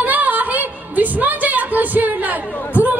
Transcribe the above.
Dahi düşmanca yaklaşıyorlar. Kurum.